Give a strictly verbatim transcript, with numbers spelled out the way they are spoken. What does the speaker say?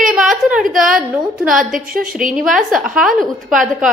ಮಾತನಾಡಿದ ನೂತನ ಅಧ್ಯಕ್ಷ ಶ್ರೀನಿವಾಸ್, ಹಾಲು ಉತ್ಪಾದಕ.